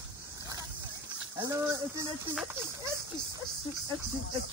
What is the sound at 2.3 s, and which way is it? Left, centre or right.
Speech, centre.